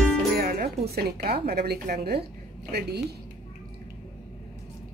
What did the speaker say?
சுவையான பூசணிக்காய் மரவள்ளிக்கிழங்கு ரெடி.